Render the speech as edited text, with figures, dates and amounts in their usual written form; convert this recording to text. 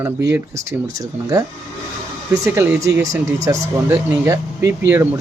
BEd history முடிச்சிருக்கணுங்க. Physical education டீச்சர்ஸ்க்கு வந்து நீங்கள் BPEd.